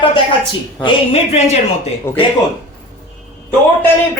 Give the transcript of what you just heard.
দেখাচ্ছি এই মিড রেঞ্জের মধ্যে। দেখুন, টোটালি।